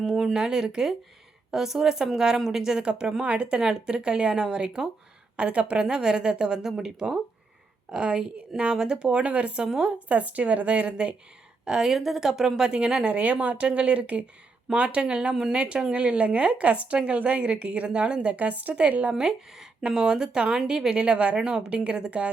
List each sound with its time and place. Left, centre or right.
0.0 s a sound: centre
0.3 s a woman's voice: centre; by 11.1 s right
11.6 s a woman's voice: centre
13.1 s a woman's voice: right
19.1 s a woman's voice: centre